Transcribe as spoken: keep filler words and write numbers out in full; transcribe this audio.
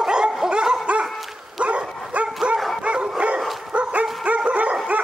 (no speech)